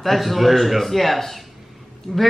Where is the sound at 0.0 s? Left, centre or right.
Centre.